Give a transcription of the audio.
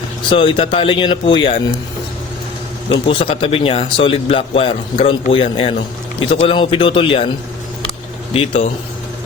So, itatali nyo na po yan. Doon po sa katabi niya, solid black wire. Ground po yan. Ayan o. Dito ko lang po pinutol yan. Dito.